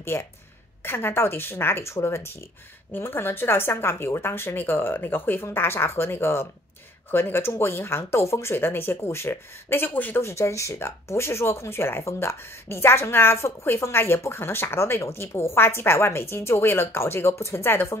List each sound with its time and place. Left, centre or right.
0.1 s speech: left
10.2 s speech: left